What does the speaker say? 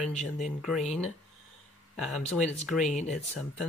And then green. So when it's green, it's